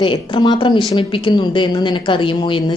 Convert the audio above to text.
എത്രമാത്രം വിഷമിപ്പിക്കുന്നുണ്ട് എന്ന് നിനക്കറിയുമോ എന്ന്.